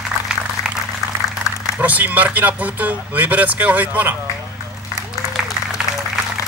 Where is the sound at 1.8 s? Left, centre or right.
Centre.